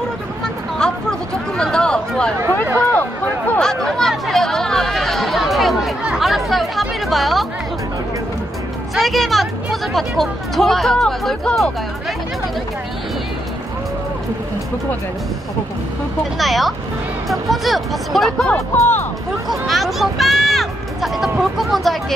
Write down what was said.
앞으로도 조금만 더. 좋아요. 볼코, 볼코. 아, 너무 앞이에요, 너무 앞이에요. 오케이, 오케이. 알았어요. 우리 합의를 봐요. 세 개만 포즈 받고. 좋아요, 좋아요. 넓게 볼까요? 볼코 받아야 돼. 됐나요? 그럼 포즈 받습니다. 볼코! 볼코, 볼코. 자, 일단 볼코 먼저 할게요.